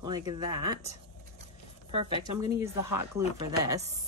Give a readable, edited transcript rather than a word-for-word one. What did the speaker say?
Like that. Perfect. I'm going to use the hot glue for this.